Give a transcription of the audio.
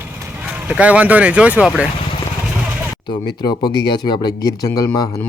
તો કાંઈ વાંધો નહીં, જોઈશું આપણે. તો મિત્રો, પગી ગયા છે આપણે ગીર જંગલમાં.